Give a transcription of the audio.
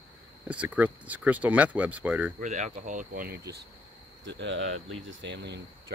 It's a crystal meth web spider. Or the alcoholic one who just leaves his family and